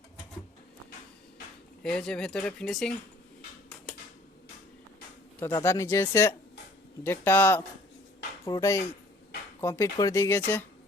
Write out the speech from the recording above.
এই হচ্ছে ভেতরে ফিনিশিং। তো দাদা নিজে এসে ডেকটা পুরোটাই কমপ্লিট করে দিয়ে গেছে।